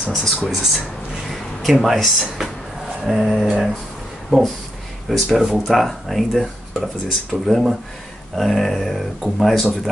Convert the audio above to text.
São essas coisas. O que mais? Bom, eu espero voltar ainda para fazer esse programa com mais novidades.